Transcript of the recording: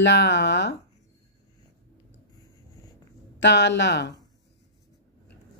ला, ताला।